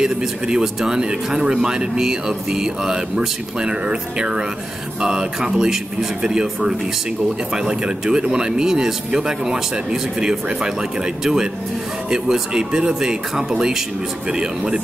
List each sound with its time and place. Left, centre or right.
0.0 s speech: centre